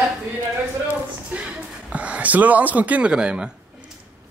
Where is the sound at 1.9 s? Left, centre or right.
Centre.